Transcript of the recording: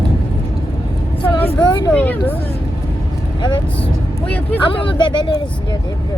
Tamam, böyle oldu. Evet. O yapıyor. Ama onu bebeler izliyor diye biliyorum.